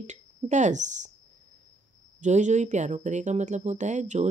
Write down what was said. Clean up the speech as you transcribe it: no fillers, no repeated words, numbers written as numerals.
Does. जोई जोई प्यारो करे का मतलब होता है जो।